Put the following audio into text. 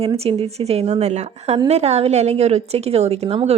ഇങ്ങനെ ചിന്തിച്ച് ചെയ്യുന്നൊന്നുമല്ല. അന്ന് രാവിലെ അല്ലെങ്കിൽ ഒരു ഉച്ചയ്ക്ക് ചോദിക്കും നമുക്ക്.